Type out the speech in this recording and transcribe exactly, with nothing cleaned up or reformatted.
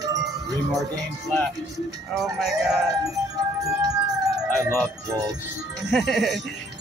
Three more games left. Oh my God. I love Wolves.